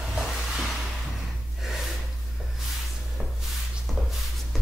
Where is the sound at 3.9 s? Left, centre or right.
Centre.